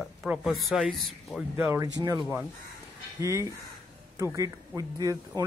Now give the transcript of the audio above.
Proper size with the original one. He took it with the